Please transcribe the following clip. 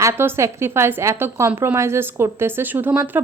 এত স্যাক্রিফাইস, এত কম্প্রোমাইজেস করতেছে শুধুমাত্র।